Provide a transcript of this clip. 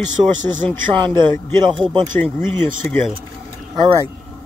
Resources and trying to get a whole bunch of ingredients together. All right.